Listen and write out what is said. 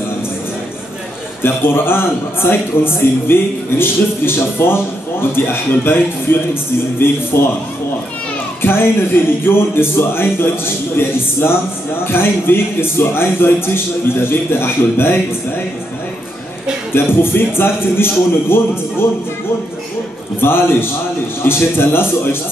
Der Koran zeigt uns den Weg in schriftlicher Form und die Ahlul Bayt führt uns diesen Weg vor. Keine Religion ist so eindeutig wie der Islam, kein Weg ist so eindeutig wie der Weg der Ahlul Bayt. Der Prophet sagte nicht ohne Grund: Wahrlich, ich hinterlasse euch